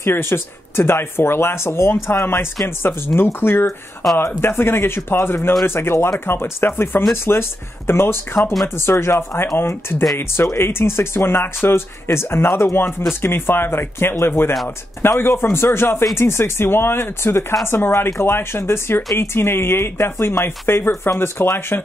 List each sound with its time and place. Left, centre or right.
0.0 s speech: left